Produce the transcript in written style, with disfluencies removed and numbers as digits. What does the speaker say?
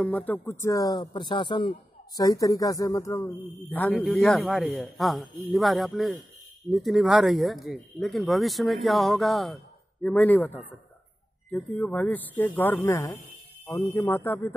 मतलब कुछ प्रशासन सही तरीका से मतलब ध्यान लिया, निभा रही है। हाँ, निभा रही है, अपने नीति निभा रही है। लेकिन भविष्य में क्या होगा ये मैं नहीं बता सकता, क्योंकि वो भविष्य के गर्भ में है और उनके माता पिता।